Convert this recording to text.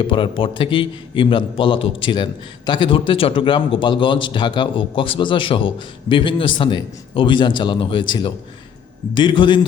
পড়ার পর থেকেই ইমরান পলাতক ছিলেন। তাকে ধরতে চট্টগ্রাম, গোপালগঞ্জ, ঢাকা ও কক্সবাজার সহ বিভিন্ন স্থানে অভিযান চালানো হয়েছিল। দীর্ঘদিন।